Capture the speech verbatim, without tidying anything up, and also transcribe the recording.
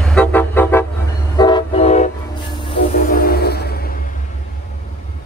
(no speech)